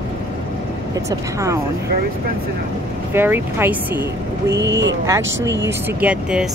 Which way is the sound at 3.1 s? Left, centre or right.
Centre.